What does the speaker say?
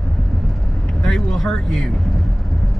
They will hurt you.